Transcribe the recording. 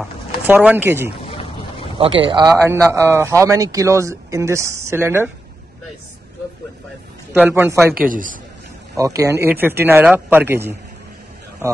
For 1 kg. Okay, and how many kilos in this cylinder? That is 12.5. 12.5 kgs. Okay, and 850 naira per kg.